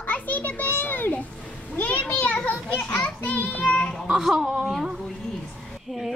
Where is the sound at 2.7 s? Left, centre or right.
Left.